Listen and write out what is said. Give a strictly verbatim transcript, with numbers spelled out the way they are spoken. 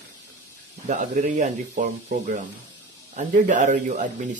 The Agrarian Reform Program. Under the Arroyo administration,